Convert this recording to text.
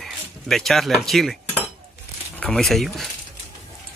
De echarle al chile. Como dice ellos.